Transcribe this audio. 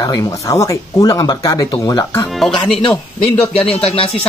Karon imong asawa kay kulang ang barkada itong wala ka. O gani no, nindot gani untag nasi sa.